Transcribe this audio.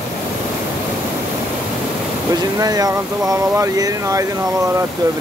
Bu gündən yağıntılı havalar yerin aydın havalara dövrəlib.